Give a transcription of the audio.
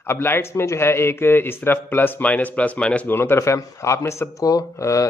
अब लाइट्स में जो है एक इस तरफ plus minus plus minus दोनों तरफ है। आपने सबको